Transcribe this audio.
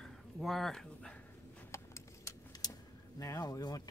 Wire. Now we want